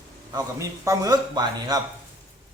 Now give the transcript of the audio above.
เอากับมีปลาหมึกบาดนี้ครับ